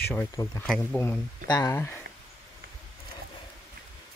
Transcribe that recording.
Short, huwag na kayong pumunta.